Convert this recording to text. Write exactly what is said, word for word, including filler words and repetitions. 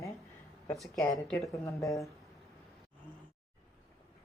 കുറച്ച് ക്യാരറ്റ് എടുക്കുന്നുണ്ട്.